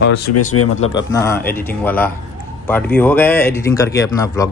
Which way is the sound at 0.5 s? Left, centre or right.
Left.